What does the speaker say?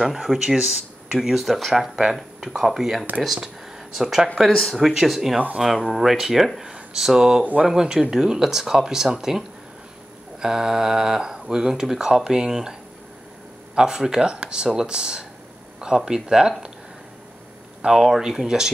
Which is to use the trackpad to copy and paste. So trackpad is, which is, you know, right here. So what I'm going to do, let's copy something. We're going to be copying Africa, so let's copy that, or you can just